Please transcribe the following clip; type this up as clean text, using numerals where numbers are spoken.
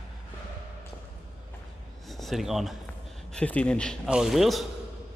Sitting on 15-inch alloy wheels.